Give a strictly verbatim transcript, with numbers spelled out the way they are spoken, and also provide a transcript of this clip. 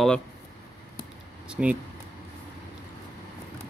It's neat.